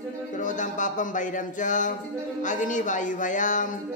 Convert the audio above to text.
क्रोधं पापं वैरं च अग्निवायुभयं।